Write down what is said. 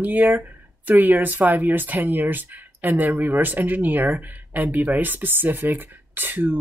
Year, 3 years, 5 years, 10 years, and then reverse engineer and be very specific to